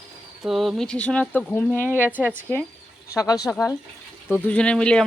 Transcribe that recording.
তো মিঠি সোনার তো ঘুম ভেঙে গেছে আজকে সকাল সকাল। তো দুজনে মিলে।